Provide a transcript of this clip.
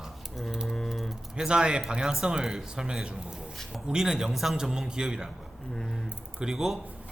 회사의 방향성을 설명해 주는 거고, 우리는 영상 전문 기업이라는 거야. 그리고